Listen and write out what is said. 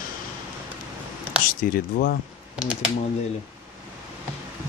4.2 в этой модели.